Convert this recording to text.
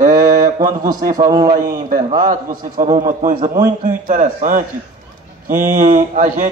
Quando você falou lá em Bernardo, você falou uma coisa muito interessante, que a gente